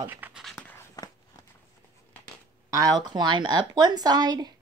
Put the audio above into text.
I'll climb up one side.